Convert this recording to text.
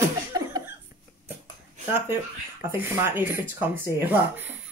I think I might need a bit of concealer.